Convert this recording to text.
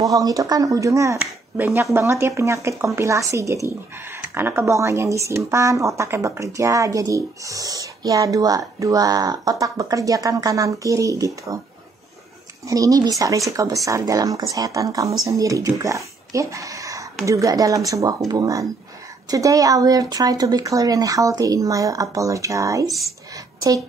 Bohong itu kan ujungnya banyak banget ya penyakit kompilasi. Jadi karena kebohongan yang disimpan, otaknya bekerja, jadi ya dua dua otak bekerja kan, kanan kiri gitu. Dan ini bisa risiko besar dalam kesehatan kamu sendiri juga ya, juga dalam sebuah hubungan. Today I will try to be clear and healthy in my apologize. Take